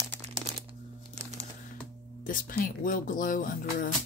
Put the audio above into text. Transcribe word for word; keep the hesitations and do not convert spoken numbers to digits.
This paint will glow under a